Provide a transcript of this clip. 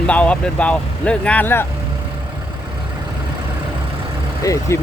เบาครับเดินเบา เลิกงานแล้ว เอ๊ะทีม